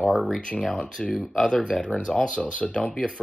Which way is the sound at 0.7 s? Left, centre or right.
Centre.